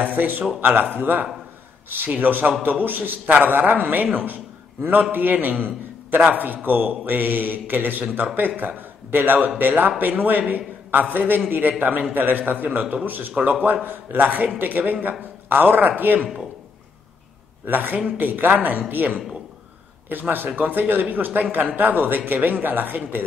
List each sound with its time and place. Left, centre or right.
0.0 s a man's voice: right
17.6 s a man's voice: right